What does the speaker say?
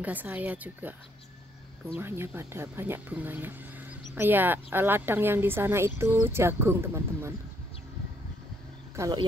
Saya juga rumahnya pada banyak bunganya. Oh ya, ladang yang di sana itu jagung, teman-teman. Kalau